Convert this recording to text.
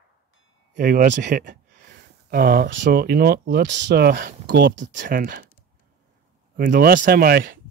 There you go, that's a hit. So, you know what? Let's go up to 10. I mean, the last time I